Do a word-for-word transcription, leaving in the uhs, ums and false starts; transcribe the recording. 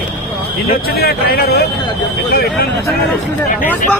నిన్న వచ్చింది కదా ట్రైలర్, ఎట్లా ఎట్లా అనిపించింది?